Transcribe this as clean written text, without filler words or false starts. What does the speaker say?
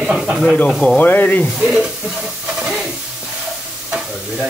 Người đồ cổ đấy đi. Ở dưới đây.